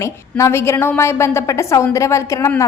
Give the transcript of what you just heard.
നവീകരണവുമായി ബന്ധപ്പെട്ട സൗന്ദര്യവൽക്കരണം.